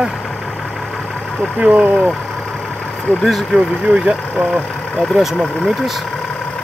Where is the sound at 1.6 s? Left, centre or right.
Right.